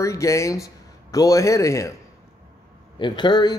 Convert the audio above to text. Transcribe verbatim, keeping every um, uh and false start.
Games go ahead of him. If Curry